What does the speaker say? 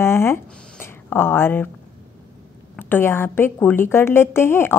हैं। और तो यहाँ पे कुली कर लेते हैं।